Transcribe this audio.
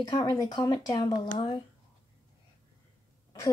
You can't really comment down below.